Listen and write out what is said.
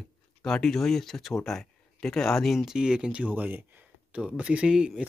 काटी जो है ये इससे छोटा है, ठीक है, आधी इंची 1 इंची होगा ये। तो बस इसे।